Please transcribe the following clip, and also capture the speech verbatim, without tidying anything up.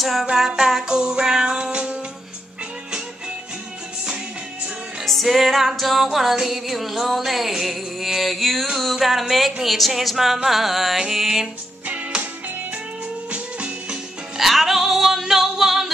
Turn right back around. I said I don't wanna leave you lonely. You gotta make me change my mind. I don't want no one.